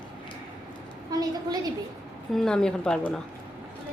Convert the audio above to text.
মানে এটা খুলে দিবে? না, আমি এখন পারবো না।